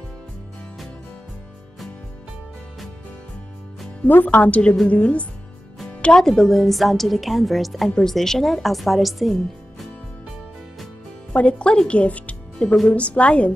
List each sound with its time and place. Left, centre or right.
4.0 s speech: left
5.9 s music: left
6.1 s speech: centre
11.3 s speech: left